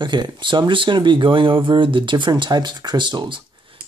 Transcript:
Okay, so I'm just going to be going over the different types of crystals.